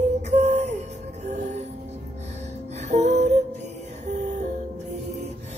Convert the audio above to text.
I forgot how to be happy.